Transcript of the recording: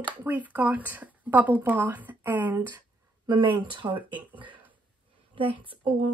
We've got Bubble Bath and Memento ink. That's all.